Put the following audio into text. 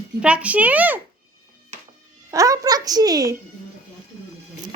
Prakshi, Prakshi.